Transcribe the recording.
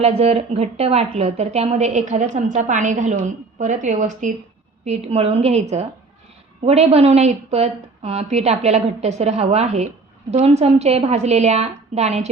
जर घट्ट वाटलं तर त्यामध्ये एखादा चमचा पाणी घालून परत व्यवस्थित पीठ मळून घ्यायचं. वडे बनवण्याइतपत पीठ आपल्याला घट्टसर हवं आहे. 2 चमचे भाजलेल्या दाण्याची.